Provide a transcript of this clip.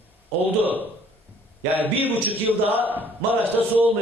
Oldu. Yani 1,5 yıl daha Maraş'ta su olmayacak.